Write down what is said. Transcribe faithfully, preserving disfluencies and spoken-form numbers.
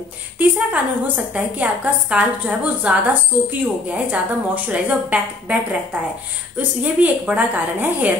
तीसरा कारण हो सकता है कि आपका स्काल्प जो है वो ज्यादा सोकी हो गया है, ज्यादा मॉइस्चराइज और बैट रहता है, इस ये भी एक बड़ा कारण है हेयर।